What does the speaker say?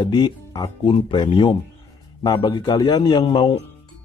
Akun premium. Nah, bagi kalian yang mau